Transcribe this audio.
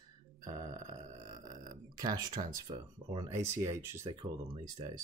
cash transfer, or an ACH as they call them these days.